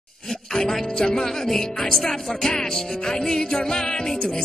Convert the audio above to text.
I want your money. I strapped for cash. I need your money to.